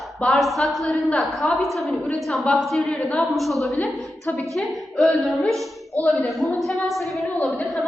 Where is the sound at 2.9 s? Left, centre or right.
Centre.